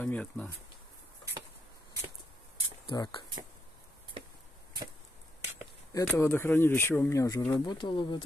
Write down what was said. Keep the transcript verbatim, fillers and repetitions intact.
Заметно. Так. Это водохранилище у меня уже работало в этом.